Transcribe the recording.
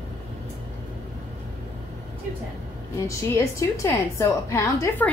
210. And she is 210, so a pound difference.